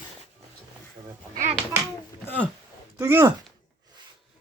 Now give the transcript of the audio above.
도경아.